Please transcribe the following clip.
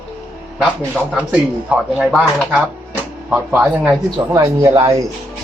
นับ 1 2 3 4 ถอดยังไงบ้างนะครับ ถอดฝายังไงที่ส่วนข้างในมีอะไร